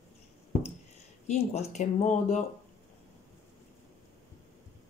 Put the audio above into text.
In qualche modo.